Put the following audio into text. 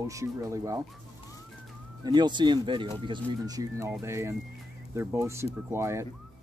Shoot really well. And you'll see in the video because we've been shooting all day and they're both super quiet.